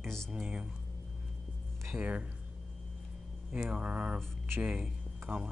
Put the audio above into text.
Is new pair ARR of j comma.